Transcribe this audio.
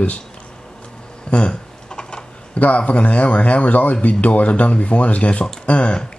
This. I got a fucking hammer. Hammers always beat doors. I've done it before in this game, so.